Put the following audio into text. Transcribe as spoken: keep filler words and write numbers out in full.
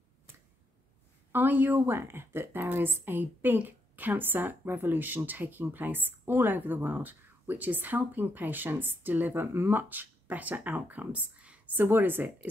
Are you aware that there is a big cancer revolution taking place all over the world, which is helping patients deliver much better outcomes? So what is it?